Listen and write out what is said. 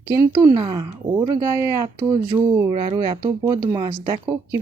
কিন্তু না, ওর গায়ে এত জোর আর ও এত বদমাশ, দেখো।